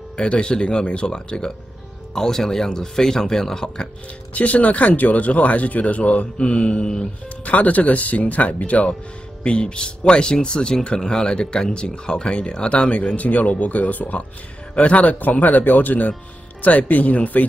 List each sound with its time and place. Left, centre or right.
0.2 s speech: centre
4.3 s speech: left
7.4 s speech: left